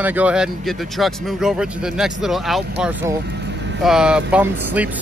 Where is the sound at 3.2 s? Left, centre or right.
Right.